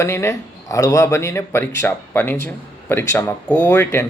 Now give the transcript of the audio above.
બનીને, હળવા બનીને પરીક્ષા આપવાની છે. પરીક્ષામાં કોઈ ટેન્શન.